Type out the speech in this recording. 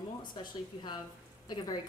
Especially if you have like a very